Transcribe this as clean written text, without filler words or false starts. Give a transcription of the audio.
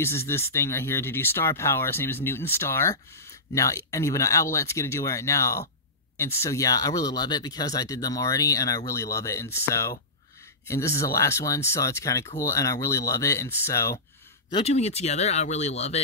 Uses this thing right here to do star power. His name is Newton Star. Now, and even Owlette's gonna do it right now. And so, yeah, I really love it because I did them already, and I really love it. And so, and this is the last one, so it's kind of cool, and I really love it. And so, they're doing it together. I really love it.